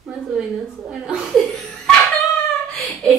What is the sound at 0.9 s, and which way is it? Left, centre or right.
Speech, centre.